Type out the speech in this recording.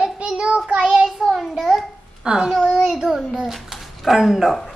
പിന്നെ കയ്യസുണ്ട്, പിന്നെ ഒരു ഇതുണ്ട്. കണ്ടോ?